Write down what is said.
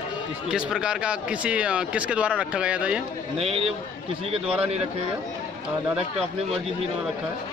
किस प्रकार का किसके द्वारा रखा गया था ये? नहीं, ये किसी के द्वारा नहीं रखे गए, डायरेक्ट अपनी मर्जी से इन्होंने रखा है।